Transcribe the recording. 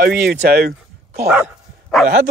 You two. God, I had